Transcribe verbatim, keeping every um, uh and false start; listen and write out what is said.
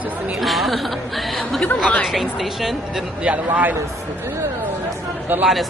To see me off. Look at the line. At the train station. Didn't, yeah, the line is the line is.